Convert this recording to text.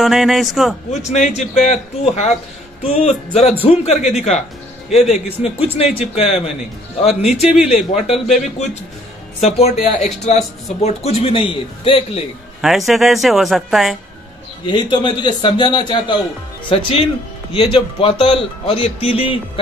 तो नहीं ना इसको? कुछ नहीं चिपकाया। तू जरा जूम करके दिखा। ये देख, इसमें कुछ नहीं चिपकाया मैंने। और नीचे भी ले, बॉटल में भी कुछ सपोर्ट या एक्स्ट्रा सपोर्ट कुछ भी नहीं है, देख ले। ऐसे कैसे हो सकता है? यही तो मैं तुझे समझाना चाहता हूँ सचिन। ये जो बोतल और ये तीली।